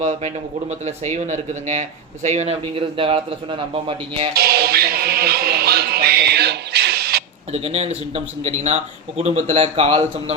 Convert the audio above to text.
Point, உங்கள் குடும்பத்தில் செய்வன இருக்குதுங்க. செய்வன அப்படிங்கிறது இந்த காலத்தில் சொன்னால் நம்ப மாட்டீங்க. அதுக்கு உண்டான சிம்டம்ஸ் எல்லாம் நிரூபிச்சு காட்ட முடியும். அதுக்கு என்ன சிம்டம்ஸ்னு கேட்டிங்கன்னா, உங்கள் குடும்பத்தில் கால் சம்மந்தமாக.